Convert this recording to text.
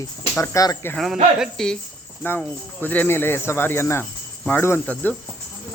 ಸರ್ಕಾರಕ್ಕೆ ಹಣವನ್ನು ಕಟ್ಟಿ ನಾವು ಕುದುರೆ ಮೇಲೆ ಸವಾರಿಯನ್ನು ಮಾಡುವಂಥದ್ದು.